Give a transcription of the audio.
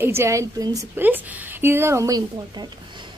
Agile principles. இதுதான் ரொம்ப important.